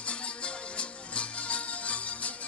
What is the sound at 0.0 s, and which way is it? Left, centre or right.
Music, left.